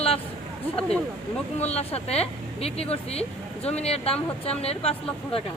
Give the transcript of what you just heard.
মুকুমোল্লার সাথে বিক্রি করছি। জমিনের দাম হচ্ছে আপনার 5 লক্ষ টাকা।